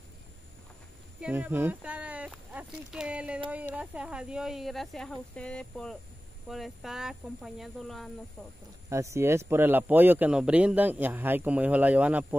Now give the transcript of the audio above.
Siempre van a estar, así que le doy gracias a Dios y gracias a ustedes por estar acompañándolo a nosotros. Así es, por el apoyo que nos brindan y ajá, y como dijo la Giovanna, por